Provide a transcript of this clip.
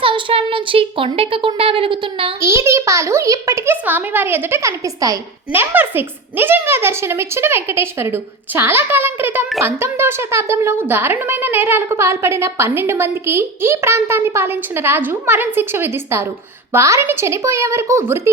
సంవత్సరాల నుంచి కొండెక్కకుండా వెలుగుతున్న ఈ దీపాలు ఇప్పటికీ స్వామివారి ఎదుట కనిపిస్తాయి. నెంబర్ 6, నిజంగా దర్శనమిచ్చిన వెంకటేశ్వరుడు. చాలా కాలం క్రితం 19వ శతాబ్దంలో దారుణమైన నేరాలకు పాల్పడిన 12 మందికి ఈ ప్రాంతాన్ని పాలించిన రాజు మరణశిక్ష విధిస్తారు. వారిని చనిపోయే వరకు ఉరి.